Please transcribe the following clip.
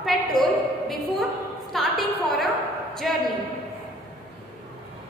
Petrol before starting for a journey.